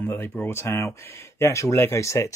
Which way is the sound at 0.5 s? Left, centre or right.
Left.